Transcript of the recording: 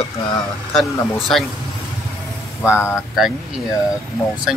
Thân là màu xanh và cánh thì màu xanh.